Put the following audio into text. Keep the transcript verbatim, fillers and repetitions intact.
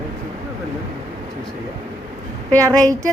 അതെല്ലാം നമുക്ക് ചൂസ് ചെയ്യാം. പിന്നെ റേറ്റ്.